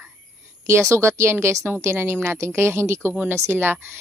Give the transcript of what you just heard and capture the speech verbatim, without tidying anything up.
Kaya sugat yan guys nung tinanim natin. Kaya hindi ko muna sila.